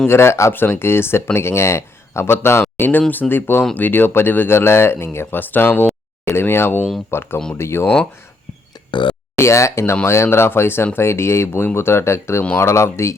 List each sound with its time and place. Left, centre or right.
0.1 s speech: left
0.5 s speech: left
8.9 s speech: left
9.4 s speech: left